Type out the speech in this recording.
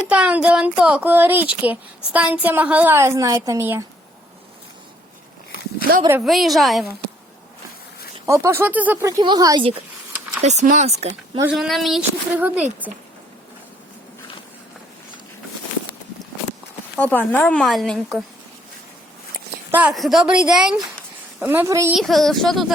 Там, де вон то, коло річки, станція Магалая, знаю, там є. Добре, виїжджаємо. Опа, що це за противогазик? Якась маска. Може, вона мені ще пригодиться. Опа, нормальненько. Так, добрий день. Ми приїхали. Що тут?